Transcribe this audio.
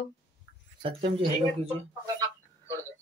सत्यम जी hello कीजिए।